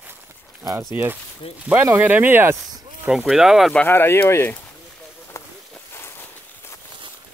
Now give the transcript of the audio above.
Así es. Sí. Bueno, Jeremías, con cuidado al bajar ahí, oye.